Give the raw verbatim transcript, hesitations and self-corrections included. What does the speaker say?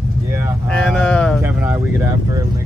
Yeah. And uh, Kevin and I, we get after it. We make